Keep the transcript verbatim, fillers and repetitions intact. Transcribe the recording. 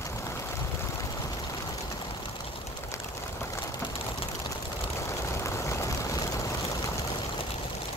(no speech)